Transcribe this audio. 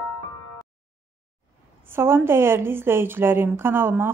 Salam dəyərli izləyicilərim, kanalıma.